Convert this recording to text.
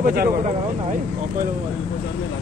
बजीको कुरा गरौँ न है। पहिलो उपचारमै।